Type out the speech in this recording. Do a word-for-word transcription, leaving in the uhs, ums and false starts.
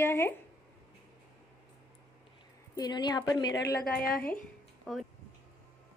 है। इन्होंने यहाँ पर मिरर लगाया है और।